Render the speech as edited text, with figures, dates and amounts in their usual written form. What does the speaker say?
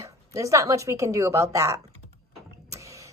There's not much we can do about that.